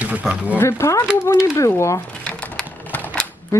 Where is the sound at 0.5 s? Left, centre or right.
Left.